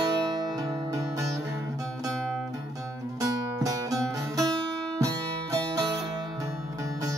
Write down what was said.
(no speech)